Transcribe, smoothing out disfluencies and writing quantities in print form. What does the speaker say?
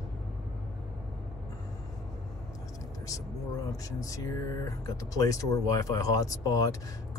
I think there's some more options here. Got the Play Store, Wi-Fi hotspot,